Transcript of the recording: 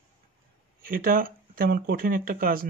এটা তেমন কঠিন একটা কাজ।